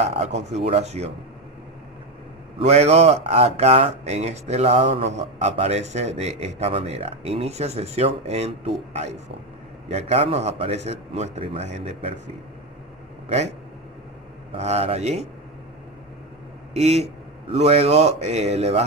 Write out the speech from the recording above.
A configuración. Luego acá en este lado nos aparece de esta manera: inicia sesión en tu iPhone. Y acá nos aparece nuestra imagen de perfil. ¿Ok? Vas a dar allí. Y luego le vas